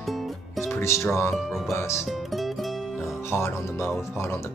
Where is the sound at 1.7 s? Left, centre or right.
Left.